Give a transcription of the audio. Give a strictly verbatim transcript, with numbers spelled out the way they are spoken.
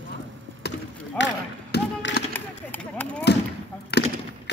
All right. No, no, no, no, no, no, One more.